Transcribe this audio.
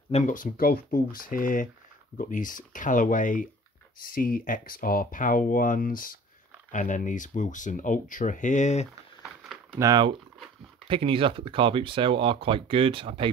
And then we've got some golf balls here. We've got these Callaway CXR Power ones, and then these Wilson Ultra here. Now, picking these up at the car boot sale are quite good. I paid